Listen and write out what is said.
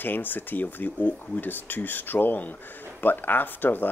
Intensity of the oak wood is too strong. But after